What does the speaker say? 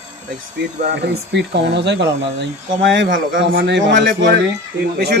এটা স্পিড বাড়ানো। এটা স্পিড কমানো যায়, বাড়ানো যায়। কমায় ভালো, কারণ কমানোই ভালো, কমালে পরে slowly। বেশি।